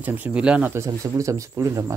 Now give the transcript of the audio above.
Jam 9 atau jam 10, jam 10 udah.